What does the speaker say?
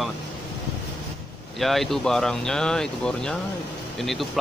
Banget. Ya, itu barangnya, itu bornya. Ini itu.